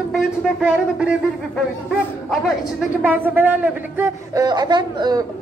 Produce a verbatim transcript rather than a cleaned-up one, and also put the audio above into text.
Boyutu da bu arada birebir bir boyut bu. Ama içindeki malzemelerle birlikte e, alan e,